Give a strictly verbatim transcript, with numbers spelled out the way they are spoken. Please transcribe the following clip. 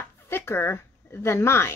Thicker than mine.